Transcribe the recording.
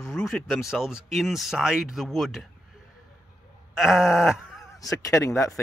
Rooted themselves inside the wood. So getting that thing.